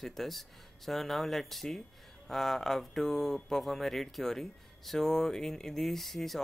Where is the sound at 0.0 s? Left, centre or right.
Centre.